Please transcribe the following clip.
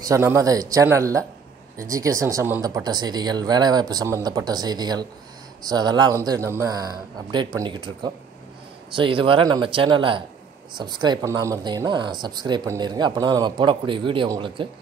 So நமது சேனலில் education சம்மந்தப்பட்ட செய்திகள், வேலைவாய்ப்பு சம்மந்தப்பட்ட செய்திகள், ஸோ அதெல்லாம் வந்து நம்ம அப்டேட் பண்ணிக்கிட்டு இருக்கோம். ஸோ இதுவரை நம்ம சேனலை சப்ஸ்கிரைப் பண்ணாமல் இருந்தீங்கன்னா சப்ஸ்கிரைப் பண்ணிடுங்க. அப்போனா நம்ம போடக்கூடிய வீடியோ உங்களுக்கு.